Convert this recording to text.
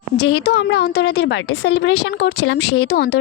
যেহেতু আমরা অন্তরাদির birthday celebration করছিলাম, সেহেতু অন্তরা।